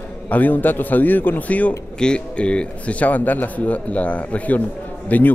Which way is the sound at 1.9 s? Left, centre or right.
Centre.